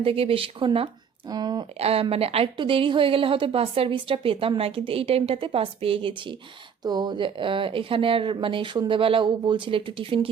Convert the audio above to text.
থেকে বেশিক্ষণ না, মানে আরেকটু দেরি হয়ে গেলে হয়তো বাস সার্ভিসটা পেতাম না, কিন্তু এই টাইমটাতে বাস পেয়ে গেছি। তো এখানে আর মানে সন্ধ্যাবেলা ও বলছিল একটু টিফিন।